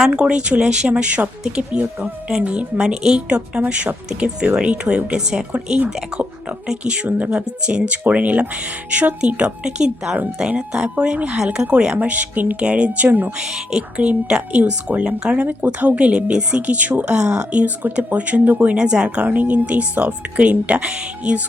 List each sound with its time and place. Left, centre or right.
0.1 s speech: centre
2.8 s a woman's voice: centre
3.2 s speech: right
11.9 s speech: right
12.5 s speech: right
13.1 s speech: right
13.9 s speech: right
15.4 s speech: right
18.8 s speech: centre
19.2 s speech: right